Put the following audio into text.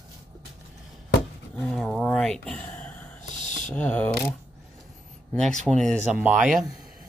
All right. So next one is Amaya.